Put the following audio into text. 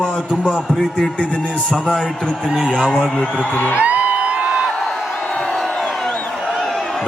ತುಂಬಾ ಪ್ರೀತಿ ಇಟ್ಟಿದ್ದೀನಿ, ಸದಾ ಇಟ್ಟಿರ್ತೀನಿ, ಯಾವಾಗಲೂ ಇಟ್ಟಿರ್ತೀನಿ.